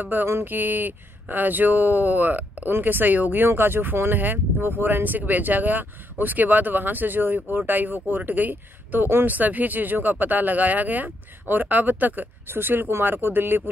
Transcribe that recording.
अब उनकी जो उनके सहयोगियों का जो फ़ोन है वो फोरेंसिक भेजा गया, उसके बाद वहाँ से जो रिपोर्ट आई वो कोर्ट गई, तो उन सभी चीज़ों का पता लगाया गया और अब तक सुशील कुमार को दिल्ली।